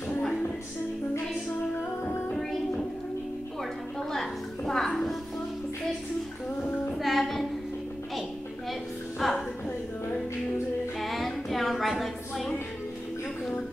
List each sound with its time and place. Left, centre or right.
1.8 s music: left
4.1 s music: centre
7.0 s music: centre
9.2 s music: centre
11.0 s a sound: centre